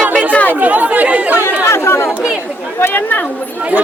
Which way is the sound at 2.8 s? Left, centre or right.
Left.